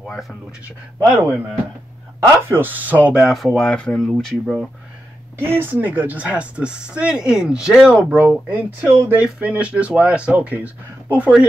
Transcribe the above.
YFN Lucci shit. By the way, man, I feel so bad for YFN Lucci, bro. This nigga just has to sit in jail, bro, until they finish this YSL case before he